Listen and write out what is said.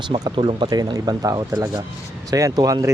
Mas makatulong pa tayo ng ibang tao talaga. So yan, 200.